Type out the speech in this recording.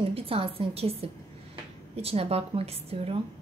Şimdi bir tanesini kesip içine bakmak istiyorum.